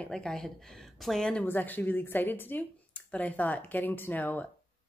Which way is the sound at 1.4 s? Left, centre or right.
Left.